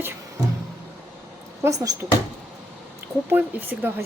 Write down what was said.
Класна штука. Купив і завжди.